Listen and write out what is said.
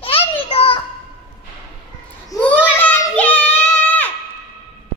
ಏನಿದು? ಮೂಲಂಗಿ.